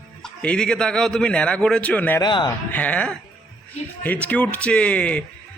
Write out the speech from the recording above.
এইদিকে তাকাও, তুমি ন্যাড়া করেছো, ন্যাড়া। হ্যাঁ, হিচকি উঠছে।